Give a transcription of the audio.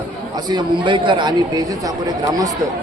असे मुंबईकर आणि पेझे चाकोरे ग्रामस्थ.